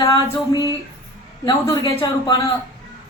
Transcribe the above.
हा जो मी नवदुर्गेच्या रूपानं.